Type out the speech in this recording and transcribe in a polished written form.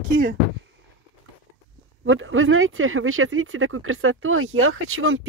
Вот вы знаете, вы сейчас видите такую красоту, а я хочу вам